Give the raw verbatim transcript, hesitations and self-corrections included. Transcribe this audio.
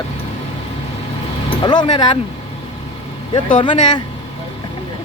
เอาลงแน่ดัน เดี๋ยวตนมาแน่